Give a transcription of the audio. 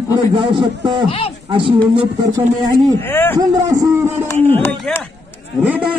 पुढे जाऊ शकतो अशी उमेद करतो मी. आणि सुंदर अशी रेडर.